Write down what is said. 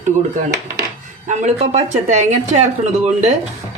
ഇട്ട് കൊടുക്കുകയാണ്. നമ്മളിപ്പോൾ പച്ചത്തേങ്ങ ചേർക്കുന്നത് കൊണ്ട്.